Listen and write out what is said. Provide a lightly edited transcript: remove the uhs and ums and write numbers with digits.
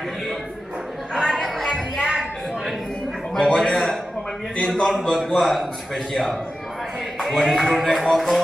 Pokoknya Tinton buat gua spesial. Gua disuruh naik motor.